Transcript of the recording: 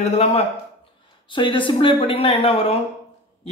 எழுதலாமா? ஸோ இதை சிம்பிளை பண்ணிங்கன்னா என்ன வரும்?